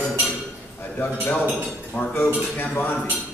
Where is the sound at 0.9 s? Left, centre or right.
Left.